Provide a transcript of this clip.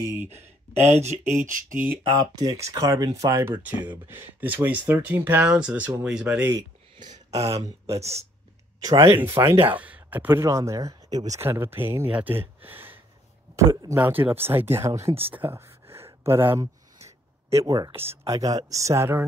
The EdgeHD Optics carbon fiber tube. This weighs 13 pounds, so this one weighs about 8. Let's try it and find out. I put it on there. It was kind of a pain. You have to mount it upside down and stuff. But it works. I got Saturn.